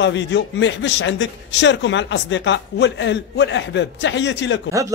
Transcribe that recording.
فيديو ما يحبسش عندك، شاركوا مع الأصدقاء والأهل والاحباب. تحياتي لكم. هاد.